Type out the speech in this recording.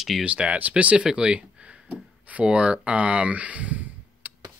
Use that specifically for